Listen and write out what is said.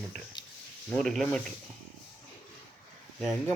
100 kilometre. எங்கே?